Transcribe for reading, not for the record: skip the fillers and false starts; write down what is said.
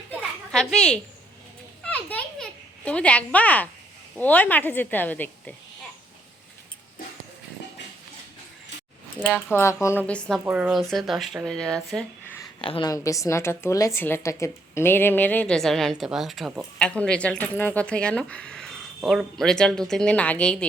Happy, তুমি দেখবা? ওই মাঠে যেতে হবে দেখতে। দেখো এখনও বিছনা পড়ে রয়েছে, 10টা বেজে গেছে। এখন আমি বিছনাটা তুলে ছেলেটাকে মেরে মেরে রেজাল্ট আনতে পাঠাবো। এখন রেজাল্ট আনার কথা কেন, ওর রেজাল্ট 2-3 দিন আগেই দিয়ে।